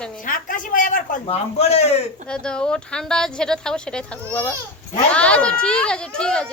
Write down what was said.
শাক কাশি বলে আবার কল। মাম পড়ে। ও ঠান্ডা যেটা থাকবো সেটাই থাকবো বাবা। আচ্ছা ঠিক আছে, ঠিক আছে।